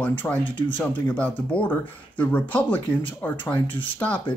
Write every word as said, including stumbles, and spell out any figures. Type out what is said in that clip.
On trying to do something about the border. The Republicans are trying to stop it.